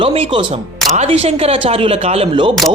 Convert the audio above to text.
మీకోసం. ఆదిశంకరాచార్యుల కాలంలో.